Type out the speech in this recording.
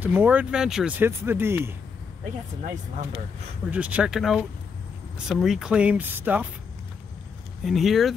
Demore Adventures hits the D. They got some nice lumber. We're just checking out some reclaimed stuff. In here,